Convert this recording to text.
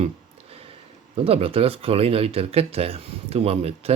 No dobra, teraz kolejna literkę T. Tu mamy T.